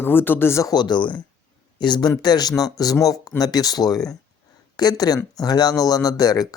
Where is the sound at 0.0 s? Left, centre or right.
Left.